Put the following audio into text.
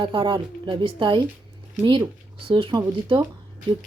సహకారాలు లభిస్తాయి. మీరు సూక్ష్మబుద్ధితో.